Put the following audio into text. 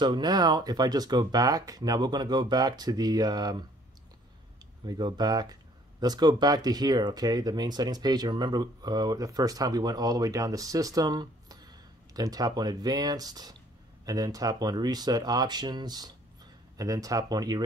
So now if I just go back, now we're going to go back to the, let me go back. Let's go back to here, okay, the main settings page. And remember the first time we went all the way down to system, then tap on advanced, and then tap on reset options, and then tap on erase.